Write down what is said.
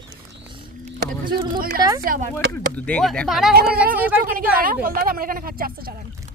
চুরমুরটা বাড়া হয়ে গেছে, এবার ওখানে গিয়ে দাঁড়া, বল দাদা আমরা এখানে খাচ্ছি, আসতে চালান।